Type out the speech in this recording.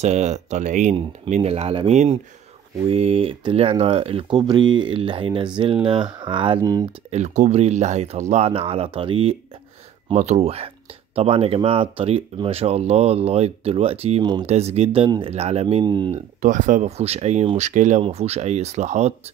طالعين من العلمين وطلعنا الكوبري اللي هينزلنا عند الكوبري اللي هيطلعنا على طريق مطروح. طبعا يا جماعة الطريق ما شاء الله لغاية دلوقتي ممتاز جدا، العلمين تحفة، مفهوش اي مشكلة ومفهوش اي إصلاحات.